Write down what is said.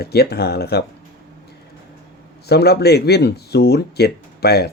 75 ละครับ สำหรับเลขวิน 078